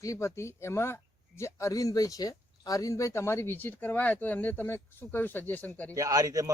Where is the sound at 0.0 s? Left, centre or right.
Left.